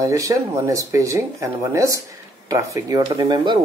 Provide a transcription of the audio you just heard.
One is paging and one is traffic. You have to remember.